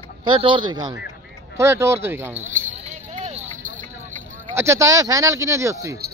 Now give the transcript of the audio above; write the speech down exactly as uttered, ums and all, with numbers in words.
थोड़े टोर ते विखावें, थोड़े टोर ते विखावें। अच्छा ताया, फाइनल किन्ने दी होसी?